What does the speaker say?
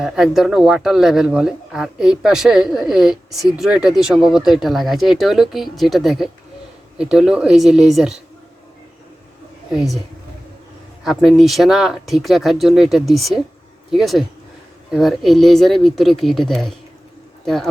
এক ধরনের water level বলে। আর এই পাশে ছিদ্র, এটা দিয়ে সম্ভবত এটা লাগাইছে। এটা হলো কি যেটা দেখায়, এটা হলো এই যে লেজার, এই যে আপনি নিশানা ঠিক রাখার জন্য এটা দিছে, ঠিক আছে। এবার এই লেজারের ভিতরে কি এটা দেয়, তা।